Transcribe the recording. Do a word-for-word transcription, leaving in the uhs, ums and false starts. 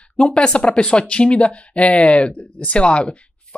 Não peça para a pessoa tímida, é, sei lá,